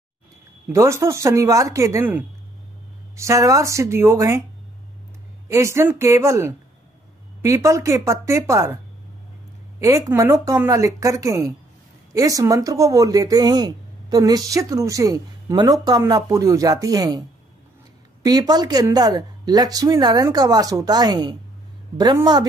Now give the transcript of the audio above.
दोस्तों, शनिवार के दिन सर्वार्थ सिद्ध योग है। इस दिन केवल पीपल के पत्ते पर एक मनोकामना लिख करके इस मंत्र को बोल देते हैं तो निश्चित रूप से मनोकामना पूरी हो जाती है। पीपल के अंदर लक्ष्मी नारायण का वास होता है। ब्रह्मा।